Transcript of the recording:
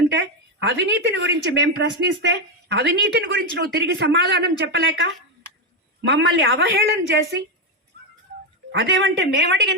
అంటే అవినీతిని గురించి మేము ప్రశ్నిస్తే అవినీతిని గురించి నువ్వు తిరిగి సమాధానం చెప్పలేక మమ్మల్ని అవహేళన చేసి, అదేమంటే మేము అడిగిన.